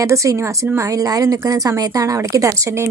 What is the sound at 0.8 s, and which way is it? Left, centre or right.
A woman's voice, right.